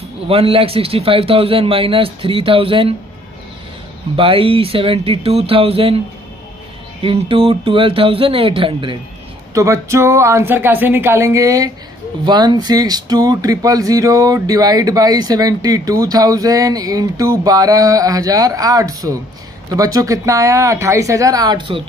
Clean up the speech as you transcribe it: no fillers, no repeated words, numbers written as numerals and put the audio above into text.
1,65,000 minus 3,000 by 72,000 into 12,800। तो बच्चों answer कैसे निकालेंगे? 162,000 divide by 72,000 into 12,800। तो बच्चों कितना आया? 28,800।